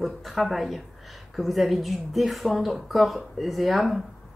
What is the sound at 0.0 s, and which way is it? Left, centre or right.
A woman's voice, centre.